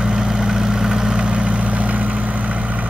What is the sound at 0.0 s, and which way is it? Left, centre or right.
Vehicle, centre.